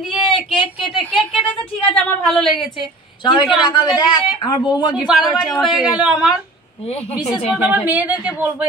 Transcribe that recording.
দিয়ে কেক কেটেছে, ঠিক আছে, আমার ভালো লেগেছে। সবাইকে দেখাবে, দেখ আমার বৌমা গিফট করেছে বাড়াবাড়ি হয়ে গেল আমার। বিশেষ করে আমার মেয়েদেরকে বলবো।